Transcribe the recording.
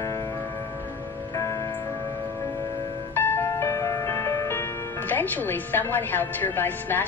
Eventually someone helped her by smashing.